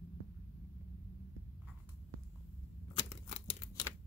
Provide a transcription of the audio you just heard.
(no speech)